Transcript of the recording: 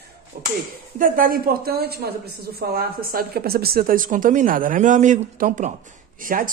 Ok? Detalhe importante, mas eu preciso falar, você sabe que a peça precisa estar descontaminada, né, meu amigo? Então pronto. Já.